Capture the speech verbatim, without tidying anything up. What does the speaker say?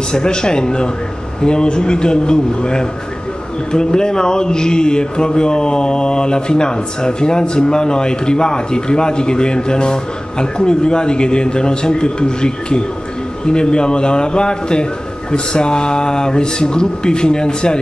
Stai facendo? Veniamo subito al dunque. Eh. Il problema oggi è proprio la finanza, la finanza in mano ai privati, i privati che diventano, alcuni privati che diventano sempre più ricchi. Quindi abbiamo da una parte questa, questi gruppi finanziari.